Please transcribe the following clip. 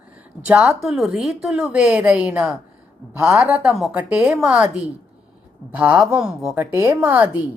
జాతులు రీతులు వేరైన భారతమొకటే మాది, భావం ఒకటే మాది.